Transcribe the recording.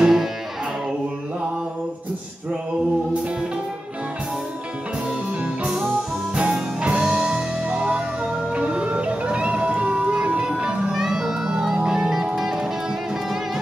I love to stroll.